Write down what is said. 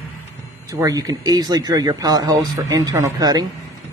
to where you can easily drill your pilot holes for internal cutting.